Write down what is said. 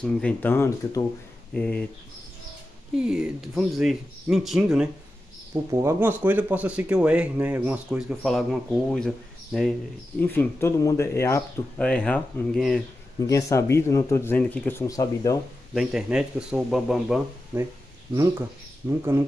Inventando, que eu tô, vamos dizer, mentindo, né, pro povo. Algumas coisas possa ser que eu erre, né? Algumas coisas que eu falar alguma coisa, né? Enfim, todo mundo é apto a errar, ninguém é sabido. Não tô dizendo aqui que eu sou um sabidão da internet, que eu sou o bam bam bam, né? Nunca, nunca, nunca.